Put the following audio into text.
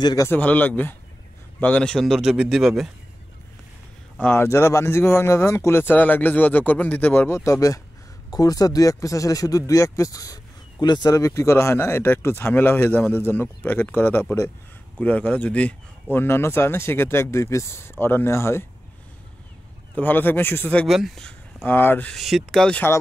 নিজের কাছে ভালো লাগবে, বাগানের সৌন্দর্য বৃদ্ধি পাবে। আর যারা বাণিজ্যিক বাগান চান, কুলের চারা লাগলে যোগাযোগ করবেন, দিতে পারবো। তবে খুচরা 2-1 পিস, আসলে শুধু 2-1 পিস কুলের চারা বিক্রি করা হয় না, এটা একটু ঝামেলা হয়ে যায় আমাদের জন্য প্যাকেট করা, তারপরে কুরিয়ার করা। যদি অন্যান্য চারা নেয় সেক্ষেত্রে 1-2 পিস অর্ডার নেওয়া হয়। তো ভালো থাকবেন, সুস্থ থাকবেন। আর শীতকাল সারা